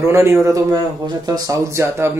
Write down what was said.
Corona नहीं होता तो मैं हो सकता साउथ जाता।